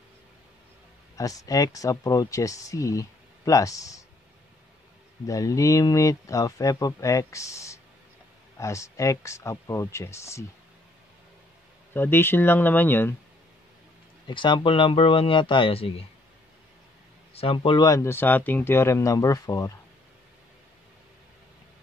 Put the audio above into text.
As x approaches c plus the limit of f of x as x approaches c. So, addition lang naman yun. Example number 1 nga tayo. Sige. Example 1 dun sa ating theorem number 4.